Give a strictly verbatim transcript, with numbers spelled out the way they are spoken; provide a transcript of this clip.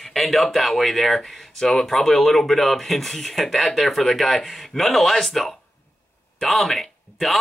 End up that way there. So probably a little bit of hinting at that there for the guy. Nonetheless, though, dominant. Dominant.